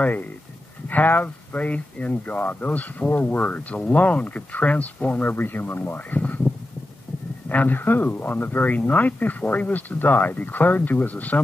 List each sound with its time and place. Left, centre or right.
0.8 s speech: left